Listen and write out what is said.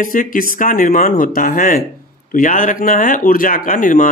से किसका निर्माण होता है? तो याद रखना है ऊर्जा का निर्माण।